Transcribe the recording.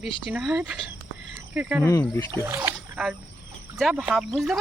বৃষ্টি না হয় তাহলে বৃষ্টি। আর যা ভাব বুঝতে।